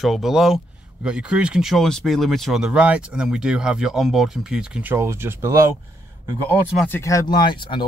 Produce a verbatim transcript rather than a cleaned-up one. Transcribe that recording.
Control below. We've got your cruise control and speed limiter on the right, and then we do have your onboard computer controls just below. We've got automatic headlights and